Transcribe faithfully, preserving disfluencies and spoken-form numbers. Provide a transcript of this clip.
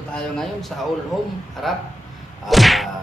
Tayo ngayon sa AllHome, harap. Ah,